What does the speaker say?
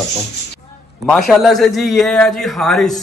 माशाल्लाह से जी ये है जी हारिस।